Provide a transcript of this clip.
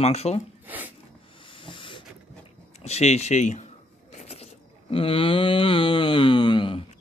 মাংস সেই সেই।